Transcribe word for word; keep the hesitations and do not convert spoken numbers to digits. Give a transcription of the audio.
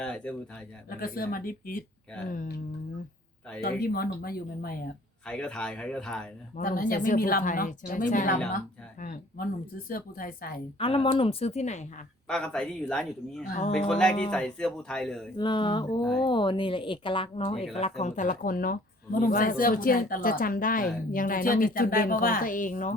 ใช่เสื้อผู้ไทยใช่ แล้วก็เสื้อมาดิพีท ใช่ อืม ใส่ ตอนที่หมอหนุ่มมาอยู่ใหม่ๆอ่ะ ใครก็ถ่ายใครก็ถ่ายนะ หมอ ตอนนั้นยังไม่มีลำเนาะ ใช่ไหม ยังไม่มีลำเนาะ ใช่ อ่า หมอหนุ่มซื้อเสื้อภูไทยใส่ เอาแล้วหมอหนุ่มซื้อที่ไหนคะ ป้าคำใสที่อยู่ร้านอยู่ตรงนี้ อ๋อ เป็นคนแรกที่ใส่เสื้อผู้ไทยเลย เหรอโอ้นี่แหละเอกลักษณ์เนาะเอกลักษณ์ของแต่ละคนเนาะ หมอหนุ่มใส่เสื้อ โซเชียล ภูไทยตลอด จะจำได้อย่างไร โซเชียล เนาะมีจุดเด่นของตัวเองเนาะ